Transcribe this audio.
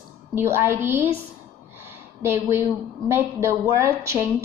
new ideas. They will make the world change.